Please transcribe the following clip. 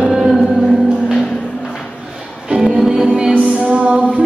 Killing me softly.